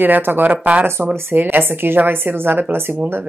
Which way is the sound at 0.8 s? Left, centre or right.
Right.